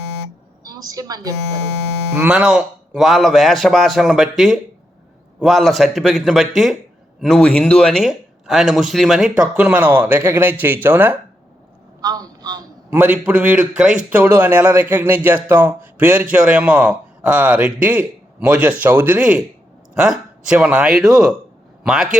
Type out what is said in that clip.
ముస్లిం అని చెప్తారు. మనం వాళ్ళ వేషభాషలను బట్టి, వాళ్ళ సర్టిఫికెట్ని బట్టి నువ్వు హిందూ అని, ఆయన ముస్లిం అని టక్కును మనం రికగ్నైజ్ చేయొచ్చు, అవునా? అవును అవును. మరి ఇప్పుడు వీడు క్రైస్తవుడు అని ఎలా రికగ్నైజ్ చేస్తాం? పేరు చివరేమో రెడ్డి, మోజస్ చౌదరి, శివనాయుడు, మాకే.